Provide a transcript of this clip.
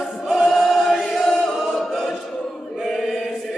Свою дочку.